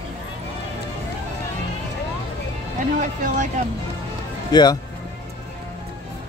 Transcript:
I know I feel like I'm... Yeah.